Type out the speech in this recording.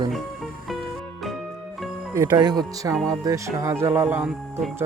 এটাই হচ্ছে আমাদের শাহজালাল আন্তর্জাতিক।